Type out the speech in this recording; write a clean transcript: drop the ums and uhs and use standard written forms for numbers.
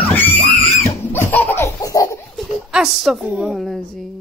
Astagfirullahaladzim.